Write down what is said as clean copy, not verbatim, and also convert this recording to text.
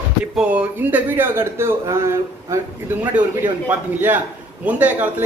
இப்போ இந்த வீடியோவுக்கு அடுத்து இது முன்னாடி ஒரு வீடியோ வந்து பார்த்தீங்க இல்லையா, முந்தைய காலத்தில்.